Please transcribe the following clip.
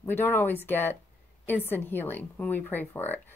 We don't always get instant healing when we pray for it.